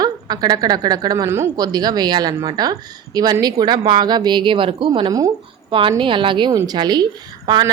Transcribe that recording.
అక్కడక్కడ మనము కొద్దిగా వేయాలన్నమాట. ఇవన్నీ కూడా బాగా వేగే వరకు మనము పాన్ని అలాగే ఉంచాలి. పాన్.